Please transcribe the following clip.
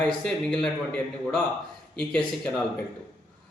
ఇస్తే మిగిలినటువంటి అన్ని కూడా EKC canal belt.